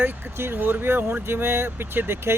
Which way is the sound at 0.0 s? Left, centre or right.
Right.